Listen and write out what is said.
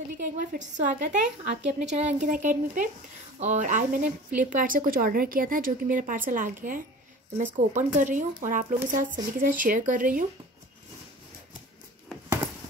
सभी का एक बार फिर से स्वागत है आपके अपने चैनल अंकिता एकेडमी पे। और आज मैंने फ्लिपकार्ट से कुछ ऑर्डर किया था जो कि मेरा पार्सल आ गया है, तो मैं इसको ओपन कर रही हूँ और आप लोगों के साथ सभी के साथ शेयर कर रही हूँ।